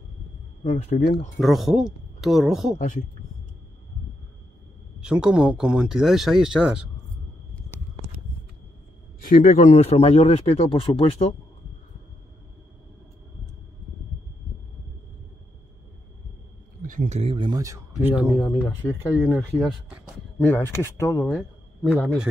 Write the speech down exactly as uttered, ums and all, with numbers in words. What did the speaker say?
No lo estoy viendo. Rojo, todo rojo. Ah, sí. Son como, como entidades ahí echadas. Siempre con nuestro mayor respeto, por supuesto. Es increíble, macho. Esto. Mira, mira, mira. Si es que hay energías. Mira, es que es todo, ¿eh? Mira, mira.